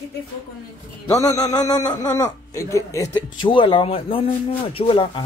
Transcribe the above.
No, no, no, no, no, no, no, no. Es que chúgala, vamos a... No, no, no, chúgala.